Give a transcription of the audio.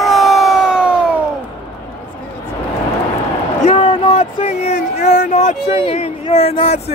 You're not singing, you're not singing, you're not singing.